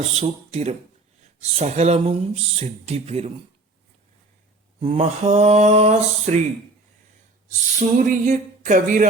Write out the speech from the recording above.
சூத்திரம் சகலமும் சித்தி பெறும். மகாஸ்ரீ சூரிய கவிரா.